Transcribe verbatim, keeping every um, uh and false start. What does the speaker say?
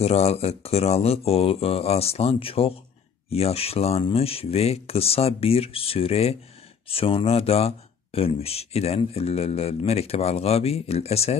Kralı aslan çok yaşlanmış ve kısa bir süre sonra da ölmüş. إذن الملك تبع الغابة الأسد.